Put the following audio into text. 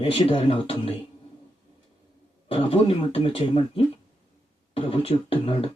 వేషధారణ అవుతుంది. ప్రభు నిమిత్తమే చేయమని ప్రభు చెప్తున్నాడు.